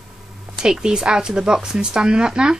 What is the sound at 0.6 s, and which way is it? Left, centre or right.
Speech, centre.